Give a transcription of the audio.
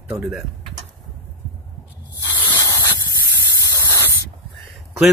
Don't do that. Clean.